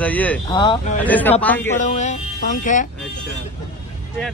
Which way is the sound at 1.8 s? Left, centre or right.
Left.